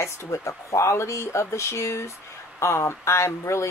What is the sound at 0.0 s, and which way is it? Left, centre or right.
Speech, left.